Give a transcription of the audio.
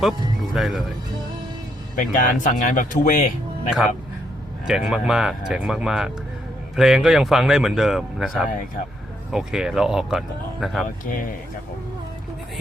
ปุ๊บดูได้เลย เป็นการสั่งงานแบบ two way นะครับ เจ๋งมากๆ เจ๋งมากๆ เพลงก็ยังฟังได้เหมือนเดิมนะครับ ใช่ครับ โอเค เราออกก่อนนะครับ โอเคครับผม